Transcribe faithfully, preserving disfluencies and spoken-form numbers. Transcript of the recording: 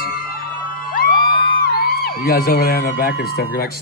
You guys over there in the back and stuff, you're like,